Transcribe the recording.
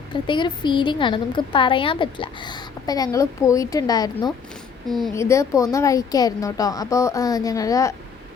പ്രത്യേക ഒരു ഫീലിംഗ് ആണ്, നമുക്ക് പറയാൻ പറ്റില്ല. അപ്പം ഞങ്ങൾ പോയിട്ടുണ്ടായിരുന്നു. ഇത് പോകുന്ന വഴിക്കായിരുന്നു കേട്ടോ. അപ്പോൾ ഞങ്ങൾ.